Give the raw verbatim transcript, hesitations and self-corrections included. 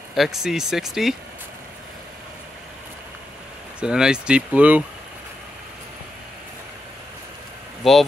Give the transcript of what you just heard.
X C sixty. It's in a nice deep blue. Volvo.